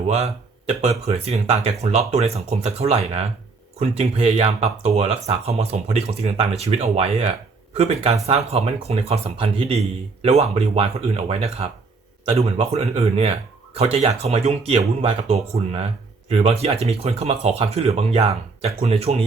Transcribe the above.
ว่าจะเปิดเผยสิ่งต่างๆแก่คนรอบตัวในสังคมสักเท่าไหร่นะ คุณจึงพยายามปรับตัวรักษาความเหมาะสมพอดีของสิ่งต่างๆในชีวิตเอาไว้อะเพื่อเป็นการสร้างความมั่นคงในความสัมพันธ์ที่ดี ระหว่างบริวารคนอื่นเอาไว้นะครับ แต่ดูเหมือนว่าคนอื่นๆเนี่ยเขาจะอยากเข้ามายุ่งเกี่ยววุ่นวายกับตัวคุณนะ หรือบางทีอาจจะมีคนเข้ามาขอความช่วยเหลือบางอย่าง จากคุณในช่วงนี้